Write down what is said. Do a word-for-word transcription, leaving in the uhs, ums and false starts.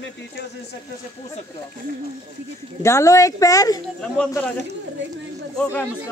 Teachers instructor से पूछ सकते हो आप। डालो एक पैर। लंबो अंदर आ जा।